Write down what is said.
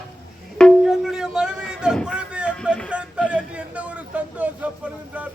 என்னுடைய மனைவி இந்த குழந்தையை பெற்றெடுத்தார் என்று எந்த ஒரு சந்தோஷப்படுகின்றார்.